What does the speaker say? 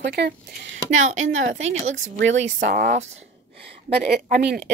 Quicker. Now, in the thing, it looks really soft, but I mean,